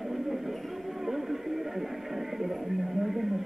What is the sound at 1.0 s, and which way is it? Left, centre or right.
Music, centre.